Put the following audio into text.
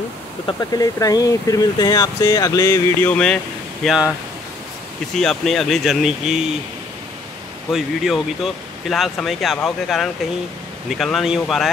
तो तब तक के लिए इतना ही, फिर मिलते हैं आपसे अगले वीडियो में या किसी अपने अगली जर्नी की कोई वीडियो होगी। तो फिलहाल समय के अभाव के कारण कहीं निकलना नहीं हो पा रहा है।